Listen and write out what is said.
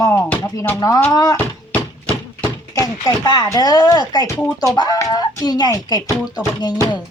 เนาะพี่น้องเนาะ แกงไก่ป่าเด้อ ไก่ผู้โตบักใหญ่ๆ ไก่ผู้โตบักใหญ่ๆ